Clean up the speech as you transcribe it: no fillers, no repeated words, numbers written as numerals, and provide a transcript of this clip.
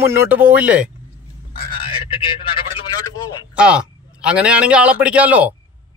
മുന്നോട്ട് പോവില്ലേ? എടുത്ത കേസ് നടപടികൾ മുന്നോട്ട് പോകും. ആ, അങ്ങനെയാണെങ്കിൽ ആളെ പിടിക്കാമല്ലോ.